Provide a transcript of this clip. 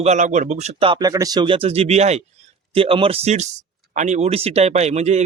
शेवगा लागवड बघू शकता. आपल्याकडे शेवग्याचं जे बी आहे ते अमर सीड्स आणि ओडिसी टाईप आहे, म्हणजे.